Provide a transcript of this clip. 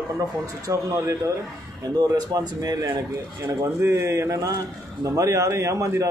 பண்ணுறேன், ஃபோன் சுவிட்ச் ஆஃப்னு வருதே தவிர எந்த ஒரு ரெஸ்பான்ஸுமே இல்லை. எனக்கு வந்து என்னென்னா, இந்த மாதிரி யாரும் ஏமாந்திடாத.